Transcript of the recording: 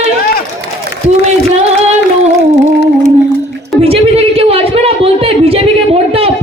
তুমি জানো না। বিজেপি থেকে কেউ আসবে না বলতে বিজেপিকে ভোট দাও।